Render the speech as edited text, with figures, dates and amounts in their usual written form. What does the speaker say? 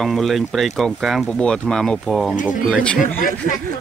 ង់មកលេងព្រៃកោងកាងបបួលអាត្មាមកផងកុំភ្លេច។